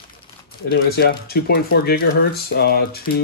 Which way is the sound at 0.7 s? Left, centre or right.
Left.